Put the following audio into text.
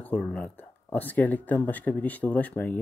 Korurlardı. Askerlikten başka bir işle uğraşmayan.